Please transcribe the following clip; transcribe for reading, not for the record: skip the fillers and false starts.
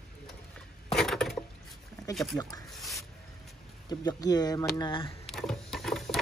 Cái chụp giật về mình.